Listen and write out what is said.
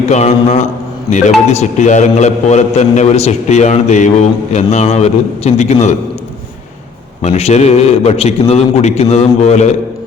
കാണുന്ന നിരവധി സൃഷ്ടിജാലങ്ങളെപ്പോലെ തന്നെ ഒരു സൃഷ്ടിയാണ് ദൈവവും എന്നാണ് അവർ ചിന്തിക്കുന്നത്. മനുഷ്യർ ഭക്ഷിക്കുന്നതും കുടിക്കുന്നതും പോലെ.